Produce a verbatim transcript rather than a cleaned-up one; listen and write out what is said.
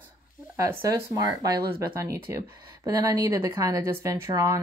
Uh, Sew Smart by Elizabeth on YouTube. But then I needed to kind of just venture on.